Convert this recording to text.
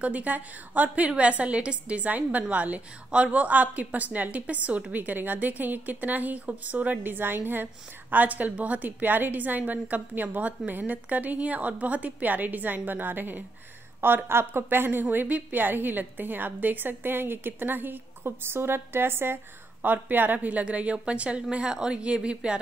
को दिखाएं और फिर वैसा लेटेस्ट डिज़ाइन बनवा लें और वो आपकी पर्सनैलिटी पे सूट भी करेगा। देखें ये कितना ही खूबसूरत डिज़ाइन है। आजकल बहुत ही प्यारे डिज़ाइन बन, कंपनियां बहुत मेहनत कर रही हैं और बहुत ही प्यारे डिज़ाइन बना रहे हैं और आपको पहने हुए भी प्यारे ही लगते हैं। आप देख सकते हैं ये कितना ही खूबसूरत ड्रेस है और प्यारा भी लग रहा है। ये ओपन शर्ट में है और ये भी प्यारा।